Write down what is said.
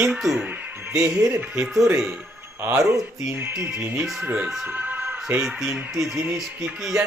কিন্তু দেহের ভেতরে আরো তিনটি জিনিস রয়েছে। সেই তিনটি জিনিস কি কি জানেন?